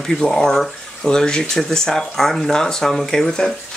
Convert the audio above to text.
People are allergic to the sap. I'm not, so I'm okay with it.